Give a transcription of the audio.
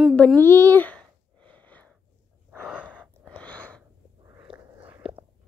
ಬನ್ನಿ.